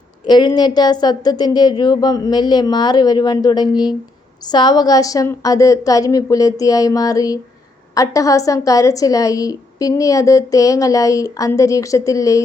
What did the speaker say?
എഴുന്നേറ്റ ശബ്ദത്തിന്റെ രൂപം മെല്ലെ മാറിവരുവാൻ തുടങ്ങി. സാവകാശം അത് കരിമിപ്പുലത്തിയായി മാറി. അട്ടഹാസം കരച്ചിലായി. പിന്നെയത് തേങ്ങലായി അന്തരീക്ഷത്തിൽ.